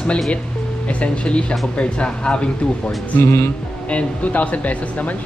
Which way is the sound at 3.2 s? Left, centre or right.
Left.